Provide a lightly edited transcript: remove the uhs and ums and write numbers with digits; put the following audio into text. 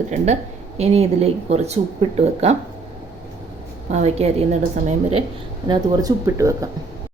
ഇനി ഇതിലേക്ക് കുറച്ച് ഉപ്പിട്ട് വെക്കാം. പാവയ്ക്ക അരിയുന്നിട സമയം വരെ അതിനകത്ത് കുറച്ച് ഉപ്പിട്ട് വെക്കാം.